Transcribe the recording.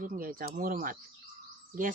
घ्यायचा मुरमात. गॅस.